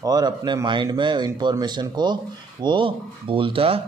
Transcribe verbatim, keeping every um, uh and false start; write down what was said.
और अपने माइंड में इंफॉर्मेशन को वो भूलता।